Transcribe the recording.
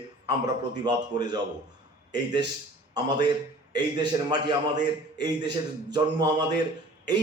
আমরা প্রতিবাদ করে যাব। এই দেশ আমাদের, এই দেশের মাটি আমাদের, এই দেশের জন্ম আমাদের, এই।